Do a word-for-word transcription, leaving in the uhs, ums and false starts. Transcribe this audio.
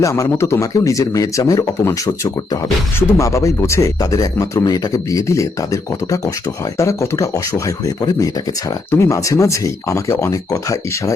আমার মতো তোমাকেও নিজের মেয়ের জামাইয়ের অপমান সহ্য করতে হবে। শুধু মা বাবাই বোঝে তাদের একমাত্র মেয়েটাকে বিয়ে দিলে তাদের কতটা কষ্ট হয়, তারা কতটা অসহায় হয়ে পড়ে মেয়েটাকে ছাড়া। তুমি মাঝে মাঝেই আমাকে অনেক কথা ইশারা।